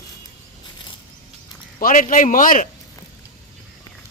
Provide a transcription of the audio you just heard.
પર એટલે મર.